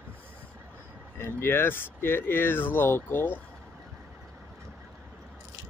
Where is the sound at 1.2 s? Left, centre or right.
Left.